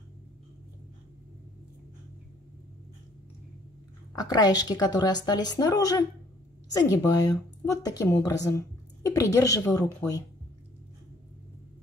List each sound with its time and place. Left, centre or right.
4.1 s a woman's voice: centre